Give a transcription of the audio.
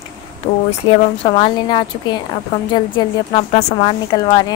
तो इसलिए अब हम सामान लेने आ चुके हैं। अब हम जल्दी जल्दी अपना अपना सामान निकलवा रहे हैं।